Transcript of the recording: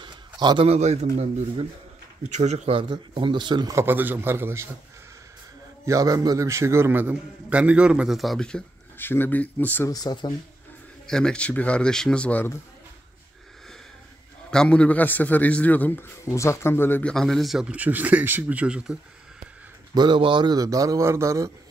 Adana'daydım ben bir gün. Bir çocuk vardı. Onu da söyleyeyim, kapatacağım arkadaşlar. Ya ben böyle bir şey görmedim. Beni görmedi tabii ki. Şimdi bir mısırı satan emekçi bir kardeşimiz vardı. Ben bunu birkaç sefer izliyordum. Uzaktan böyle bir analiz yaptım. Çünkü değişik bir çocuktu. Böyle bağırıyordu. Darı var darı.